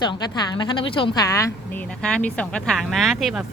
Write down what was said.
สองกระถางนะคะท่านผู้ชมค่ะนี่นะคะ มีสองกระถางนะเทพอั